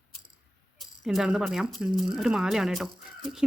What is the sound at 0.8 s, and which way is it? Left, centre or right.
Speech, centre.